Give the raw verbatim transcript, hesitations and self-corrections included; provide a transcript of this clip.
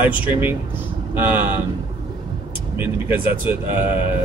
Live streaming, um, mainly because that's what uh,